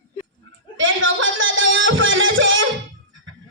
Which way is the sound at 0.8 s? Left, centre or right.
Right.